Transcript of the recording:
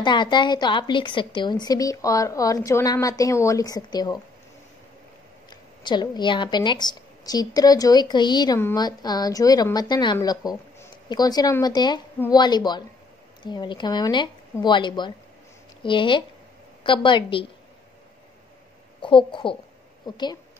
आता है तो आप लिख सकते हो इनसे भी, और जो नाम आते हैं वो लिख सकते हो। चलो यहाँ पे नेक्स्ट, ચિત્ર જોઈ કઈ રમત, જોઈ રમતના નામ લખો। ये कौन सी રમત है? वॉलीबॉल। ये लिखा है मैंने वॉलीबॉल। ये है कबड्डी, खो खो, ओके।